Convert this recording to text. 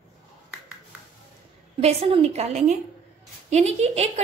बेसन हम निकालेंगे, यानी कि एक।